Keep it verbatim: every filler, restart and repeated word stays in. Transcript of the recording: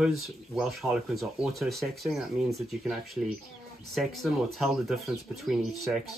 Because Welsh Harlequins are autosexing, that means that you can actually sex them or tell the difference between each sex.